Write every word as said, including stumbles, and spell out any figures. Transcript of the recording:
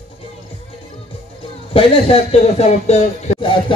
पहिल्या षटकाचा समाप्त.